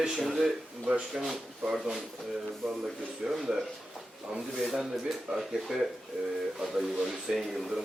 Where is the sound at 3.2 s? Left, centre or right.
Centre.